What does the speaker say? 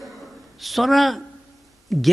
Sonra.